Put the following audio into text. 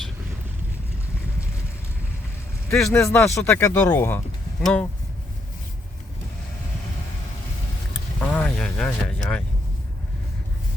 Ти ж не знаєш, що таке дорога. Ну. Ай-яй-яй-яй-яй.